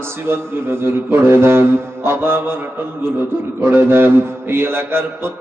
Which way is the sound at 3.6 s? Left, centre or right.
Right.